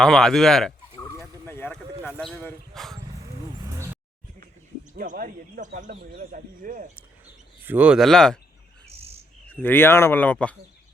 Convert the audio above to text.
ஆமாம், அது வேற. இறக்கத்துக்கு நல்லாவே வரும். என்ன பள்ளம் இதெல்லாம் சரிது. ஐயோ, இதெல்லாம் சரியான பள்ளமப்பா.